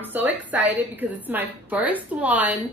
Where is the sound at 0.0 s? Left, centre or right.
Centre.